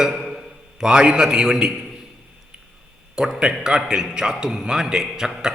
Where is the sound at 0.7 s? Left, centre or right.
Centre.